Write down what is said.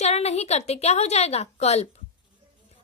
उच्चारण नहीं करते, क्या हो जाएगा? कल्प।